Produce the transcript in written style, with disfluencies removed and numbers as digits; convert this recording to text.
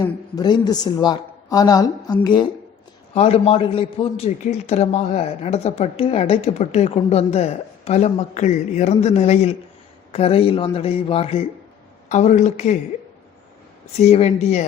விரைந்து செல்வார். ஆனால் அங்கே ஆடு மாடுகளை போன்று கீழ்த்தரமாக நடத்தப்பட்டு அடைக்கப்பட்டு கொண்டு வந்த பல மக்கள் இறந்த நிலையில் கரையில் வந்தடைவார்கள். அவர்களுக்கு செய்ய வேண்டிய